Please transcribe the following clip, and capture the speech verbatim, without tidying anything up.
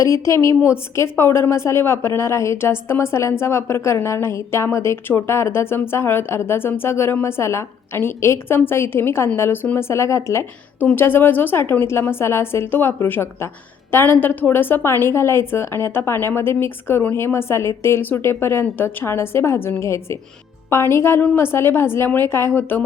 तर इथे मी मोजकेच पावडर मसाले वापरणार आहे, जास्त मसाल्यांचा वापर करणार नाही. त्यामध्ये एक छोटा अर्धा चमचा हळद, अर्धा चमचा गरम मसाला आणि एक चमचा इथे मी कांदा लसूण मसाला घातलाय. तुमच्याजवळ जो साठवणीतला मसाला असेल तो वापरू शकता. त्यानंतर थोडंसं पाणी घालायचं आणि आता पाण्यामध्ये मिक्स करून हे मसाले तेल सुटेपर्यंत छान असे भाजून घ्यायचे. पाणी घालून मसाले भाजल्यामुळे काय होतं,